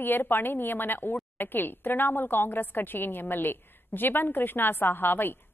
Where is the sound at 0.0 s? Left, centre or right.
Left.